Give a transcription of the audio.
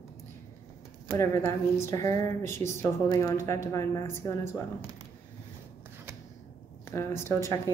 Whatever that means to her, but she's still holding on to that divine masculine as well. Still checking.